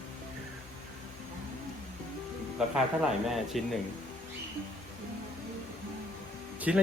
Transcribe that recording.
ราคาเท่าไหร่แม่ชิ้นหนึ่ง ชิ้นละ